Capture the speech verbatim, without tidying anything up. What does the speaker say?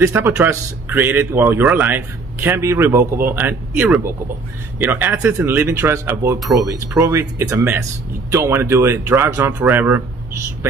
This type of trust created while you're alive can be revocable and irrevocable. You know, assets in living trust avoid probates. Probate, it's a mess. You don't want to do it. It drags on forever.